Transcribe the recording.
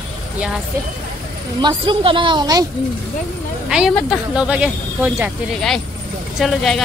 यहाँ से। मशरूम का मंगाऊंगा। आइए मत लो बगे कौन जाते रहेगा। चलो जाएगा।